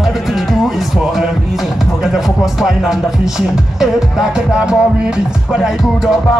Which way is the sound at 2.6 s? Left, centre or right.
Centre.